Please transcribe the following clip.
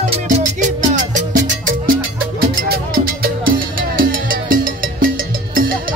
Mis boquitas.